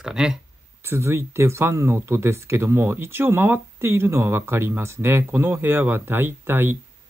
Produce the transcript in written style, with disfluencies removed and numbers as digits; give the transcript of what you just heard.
かね。続いてファンの音ですけども、一応回っているのはわかりますね。この部屋はだいたい